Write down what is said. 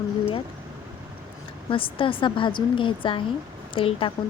घेऊयात. मस्त असा भाजून घ्यायचा आहे तेल टाकून.